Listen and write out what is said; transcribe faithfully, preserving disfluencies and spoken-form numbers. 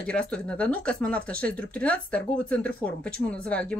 Ростове-на-Дону, Космонавта шесть дробь тринадцать, торговый центр «Форум». Почему называю, где